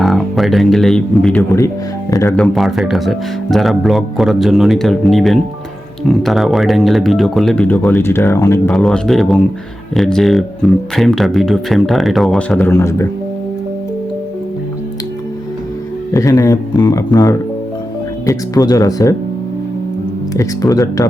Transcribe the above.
Wide অ্যাঙ্গেলেই video করি, এটা একদম পারফেক্ট আছে। যারা ব্লগ করার জন্য নিবেন তারা ওয়াইড অ্যাঙ্গেলে ভিডিও করলে ভিডিও কোয়ালিটিটা অনেক ভালো আসবে এবং এর যে ফ্রেমটা, ভিডিও ফ্রেমটা, এটাও অসাধারণ আসবে। এখানে আপনার এক্সপোজার আছে, এক্সপোজারটা।